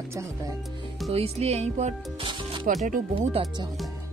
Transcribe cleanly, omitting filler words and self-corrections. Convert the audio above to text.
अच्छा होता है, तो इसलिए यहीं पर पोटैटो बहुत अच्छा होता है।